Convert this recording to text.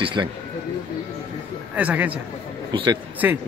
Ixtlán. Esa agencia. ¿Usted? Sí.